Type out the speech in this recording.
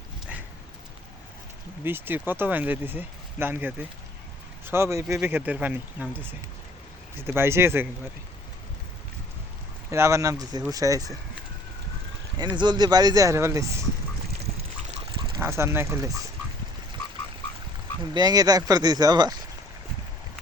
বৃষ্টির কত পানি যাইতেছে ধান খেতে, সব এই পেঁপে ক্ষেতের পানি নামতেছে, বাইসে গেছে একবারে। আবার নামতেছে, হুসাই আছে। এনে জলদি বাড়ি যায় হারে ফেলেছি, আসার নাই ফেলেছি, ব্যাঙে ডাক পারতেছে আবার।